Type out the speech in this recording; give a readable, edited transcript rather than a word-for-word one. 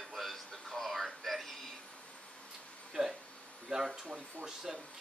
Was the car that he... Okay, we got our 24/7.